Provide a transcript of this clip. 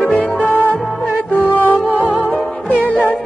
Brindarme tu amor y en las